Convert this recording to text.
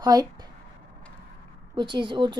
Pipe, which is also